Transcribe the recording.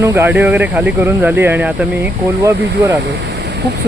गाडी वगैरे खाली करून झाली आणि आता मी कोलवा बीचवर आलो. खूप.